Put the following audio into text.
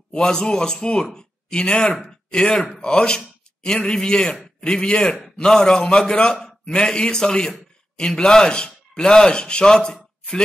Oiseau عصفور. Une herbe، herbe عشب. Une rivière، rivière نهر أو مجرى مائي صغير. Une plage، plage شاطئ.